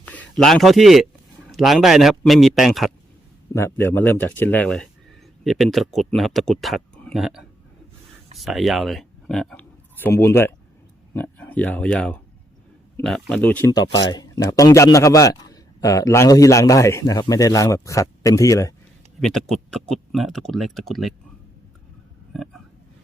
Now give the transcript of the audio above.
ล้างเท่าที่ ล้างได้นะครับ ไม่มีแปรงขัด นะครับ เดี๋ยวมาเริ่มจากชิ้นแรกเลย นี่เป็นตะกรุดนะครับ ตะกรุดถักนะฮะ สายยาวเลยนะฮะสมบูรณ์ด้วย นะยาวยาว นะมาดูชิ้นต่อไปนะครับ ต้องย้ำนะครับว่า ล้างเท่าที่ล้างได้นะครับ ไม่ได้ล้างแบบขัดเต็มที่เลย เป็นตะกรุดตะกรุดนะตะกรุดเล็กตะกรุดเล็ก นะ